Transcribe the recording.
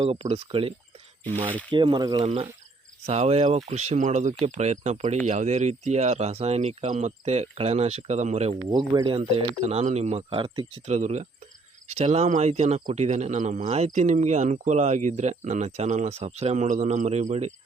ಪಡಿಸ್ಕೊಳ್ಳಿ. ನಿಮ್ಮ ಅಡಿಕೆ ಮರಗಳನ್ನು ಸಾವಯವ ಕೃಷಿ ಮಾಡೋದಕ್ಕೆ ಪ್ರಯತ್ನ ಪಡಿ. ಯಾವುದೇ ರೀತಿಯ ರಾಸಾಯನಿಕ ಮತ್ತು ಕಳೆನಾಶಕದ ಮೊರೆ ಹೋಗಬೇಡಿ ಅಂತ ಹೇಳ್ತಾ ನಾನು ನಿಮ್ಮ ಕಾರ್ತಿಕ್ ಚಿತ್ರದುರ್ಗ ಇಷ್ಟೆಲ್ಲ ಮಾಹಿತಿಯನ್ನು ಕೊಟ್ಟಿದ್ದೇನೆ. ನನ್ನ ಮಾಹಿತಿ ನಿಮಗೆ ಅನುಕೂಲ ಆಗಿದ್ದರೆ ನನ್ನ ಚಾನಲ್ನ ಸಬ್ಸ್ಕ್ರೈಬ್ ಮಾಡೋದನ್ನು ಮರಿಬೇಡಿ.